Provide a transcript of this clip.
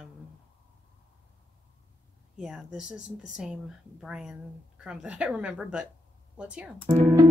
Yeah, this isn't the same Brian Crumm that I remember, but let's hear him.